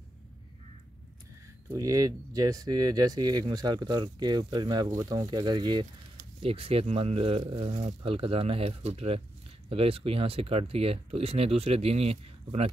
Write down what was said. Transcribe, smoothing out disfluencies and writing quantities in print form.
तो ये जैसे जैसे एक मिसाल के तौर के ऊपर मैं आपको बताऊं कि अगर ये एक सेहतमंद फल का दाना है, फ्रूटर है, अगर इसको यहाँ से काटती है तो इसने दूसरे दिन ही अपना।